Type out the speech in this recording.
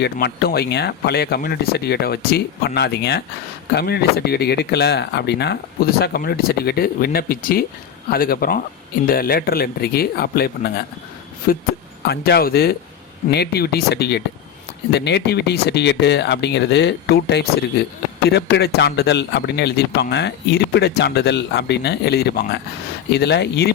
மட்டும் வைங்க. பழைய கம்யூனிட்டி சர்டிஃபிகேட்டை வச்சு பண்ணாதீங்க. கம்யூனிட்டி சர்டிஃபிகேட் எடுக்கலை அப்படின்னா புதுசாக கம்யூனிட்டி சர்டிஃபிகேட்டு விண்ணப்பித்து அதுக்கப்புறம் இந்த லேட்ரல் என்ட்ரிக்கு அப்ளை பண்ணுங்கள். ஃபிஃப்த், அஞ்சாவது நேட்டிவிட்டி சர்டிஃபிகேட். இந்த நேட்டிவிட்டி சர்டிஃபிகேட்டு அப்படிங்கிறது டூ டைப்ஸ் இருக்குது. பிறப்பிடச் சான்றிதழ் அப்படின்னு எழுதியிருப்பாங்க, இருப்பிடச் சான்றிதழ் அப்படின்னு எழுதியிருப்பாங்க. இதில்.